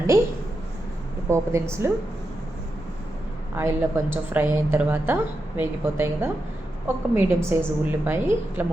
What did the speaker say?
అండి. ఈ పోపు దినుసులు ఆయిల్లో కొంచెం ఫ్రై అయిన తర్వాత వేగిపోతాయి కదా, ఒక మీడియం సైజు ఉల్లిపాయ ఇట్లా.